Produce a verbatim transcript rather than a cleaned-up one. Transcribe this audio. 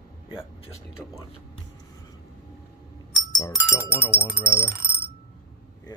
Yeah, just need the one. Or don't want a one, rather. Yeah.